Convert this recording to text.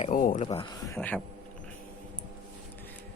O หรือเปล่านะครับ